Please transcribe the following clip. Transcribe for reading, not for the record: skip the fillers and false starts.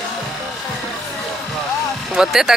Вот это